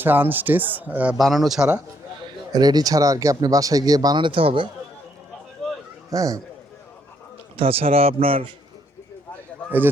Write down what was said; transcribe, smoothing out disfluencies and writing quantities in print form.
Unstitch, বানানো ছাড়া, ready ছাড়া আর কি, আপনি বাসায় গিয়ে বানাতে হবে। হ্যাঁ, তাছাড়া আপনার এই যে।